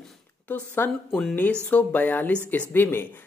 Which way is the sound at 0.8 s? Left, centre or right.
Left.